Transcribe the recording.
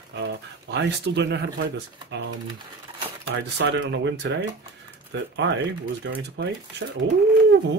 I still don't know how to play this. I decided on a whim today that I was going to play Shadow. Ooh,